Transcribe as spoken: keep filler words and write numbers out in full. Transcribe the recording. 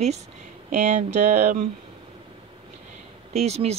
And um, these museums.